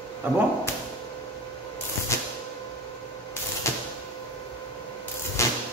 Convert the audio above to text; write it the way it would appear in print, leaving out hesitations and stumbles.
Tá bom?